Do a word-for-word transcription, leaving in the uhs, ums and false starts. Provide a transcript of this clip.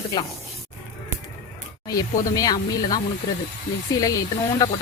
எடுத்துக்கலாம். எப்போதுமே அம்மியில் தான் முணுக்கிறது. மிக்சியில் எத்தனோண்ட போட்டால்.